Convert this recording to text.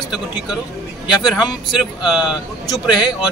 को ठीक करो, या फिर हम सिर्फ चुप रहे और।